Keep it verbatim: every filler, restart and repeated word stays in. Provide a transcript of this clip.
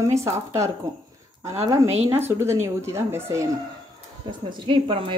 சாஃப்டாக இருக்கும். அதனால் மெயினாக சுடு தண்ணியை ஊற்றி தான் பிசையணும். பிசைஞ்சு வச்சுருக்கேன். இப்போ நம்ம